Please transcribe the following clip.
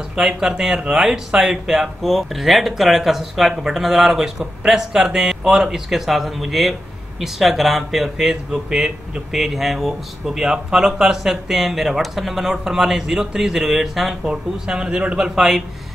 Subscribe कर दें। Right side पे आपको रेड कलर का सब्सक्राइब का बटन नजर आ रहा होगा, इसको प्रेस कर दें। और इसके साथ साथ मुझे इंस्टाग्राम पे और फेसबुक पे जो पेज हैं वो उसको भी आप फॉलो कर सकते हैं। मेरा WhatsApp number note फरमा लें, 03087427055।